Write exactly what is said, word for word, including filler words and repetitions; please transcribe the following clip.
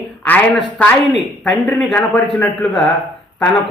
ఆయన స్థాయిని, తండ్రిని గనపరిచినట్లుగా తన.